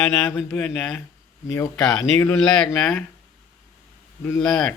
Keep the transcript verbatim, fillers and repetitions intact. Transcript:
นะเพื่อนๆนะ มีโอกาสนี่รุ่นแรกนะ รุ่นแรก